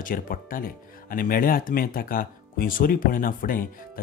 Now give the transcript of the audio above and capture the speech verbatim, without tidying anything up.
ताचेर पडटाले आनी मेळे आत्मे ताका खंयसरूय पळयना फुडें.